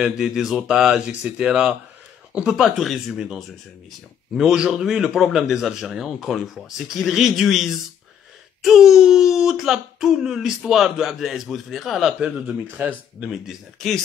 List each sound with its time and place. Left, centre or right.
0.0 s speech: centre
12.2 s speech: centre